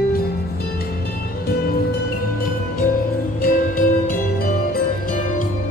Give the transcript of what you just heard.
(no speech)